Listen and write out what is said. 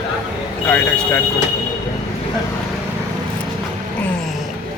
গাড়িটাকে স্টার্ট করি।